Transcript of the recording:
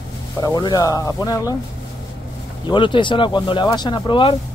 Para volver a ponerla. Igual ustedes ahora cuando la vayan a probar,